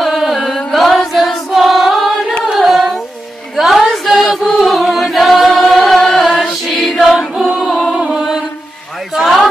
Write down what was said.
Gazdă goală, gazdă bună și domn bun, ca.